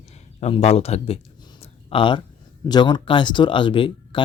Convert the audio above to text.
এবং ভালো থাকবে। আর যখন কাঁইস্তর আসবে,